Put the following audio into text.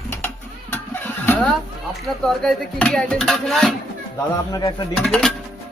দাদা, আপনার তরকারিতে কি কি আইটেম দিয়েছেন? দাদা, আপনাকে একটা ডিম দিই।